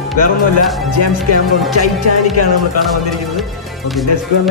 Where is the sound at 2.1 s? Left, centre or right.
Left.